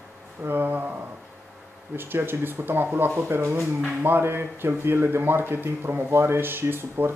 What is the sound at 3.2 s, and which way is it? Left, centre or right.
Speech, right.